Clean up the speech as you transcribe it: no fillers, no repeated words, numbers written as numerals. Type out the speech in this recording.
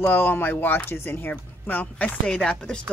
Low on my watches in here. Well, I say that, but they're still